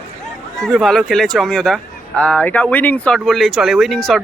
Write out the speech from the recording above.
খুবই ভালো খেলেছে অমিয়দা। এটা উইনিং শট বললেই চলে, উইনিং শট।